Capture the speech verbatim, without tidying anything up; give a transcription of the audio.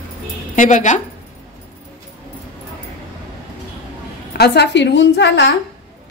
हे बघा, असा फिरवून झाला.